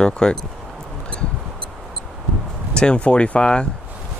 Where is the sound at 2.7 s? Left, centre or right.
Left.